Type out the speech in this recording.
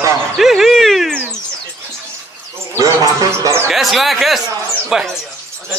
Hihi. Yo masuk. Guys, gimana guys? Wah.